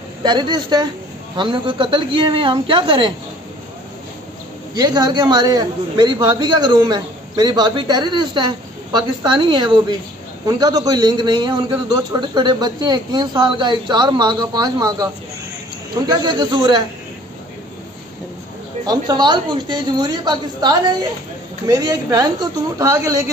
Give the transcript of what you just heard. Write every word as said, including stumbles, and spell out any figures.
Terrorist है, हमने कोई कत्ल किए हुए, हम क्या करें? ये घर के हमारे है, मेरी भाभी का रूम है, मेरी भाभी टेररिस्ट है, पाकिस्तानी है वो भी, उनका तो कोई लिंक नहीं है। उनके तो दो छोटे छोटे बच्चे हैं, एक तीन साल का, एक चार माह का, पाँच माह का, उनका क्या कसूर है? हम सवाल पूछते हैं, जमहूरिया पाकिस्तान है ये, मेरी एक बहन को तुम उठा के लेके।